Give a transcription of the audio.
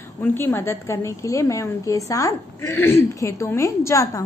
उनकी मदद करने के लिए मैं उनके साथ खेतों में जाता।